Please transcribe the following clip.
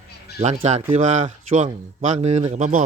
หลังจากที่ว่าช่วงว่างนึงก็มามอบ